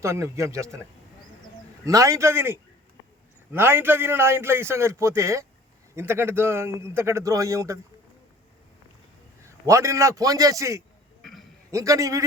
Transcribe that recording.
విజ్ఞప్తి చేస్తున్నా. నా ఇంట్లో తిని నా ఇంట్లో ఈ సంగతి పోతే ఇంతకంటే ద్రోహం ఏముంటుంది? వాటిని నాకు ఫోన్ చేసి ఇంకా నీ వీడియో.